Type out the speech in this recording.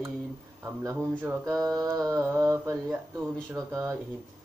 أم لهم شركاء فليأتوا بشركائهم.